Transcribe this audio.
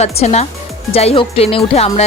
পাচ্ছে না। যাই হোক, ট্রেনে উঠে আমরা।